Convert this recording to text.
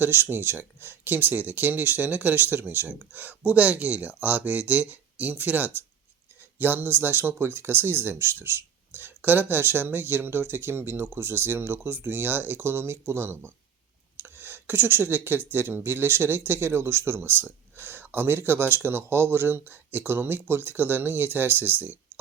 Karışmayacak. Kimseyi de kendi işlerine karıştırmayacak. Bu belgeyle ABD infirat, yalnızlaşma politikası izlemiştir. Kara Perşembe 24 Ekim 1929 Dünya Ekonomik Bunalımı. Küçük şirketlerin birleşerek tekel oluşturması. Amerika Başkanı Hoover'ın ekonomik politikalarının yetersizliği.